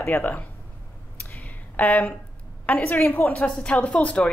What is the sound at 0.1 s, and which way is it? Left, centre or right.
Speech, left.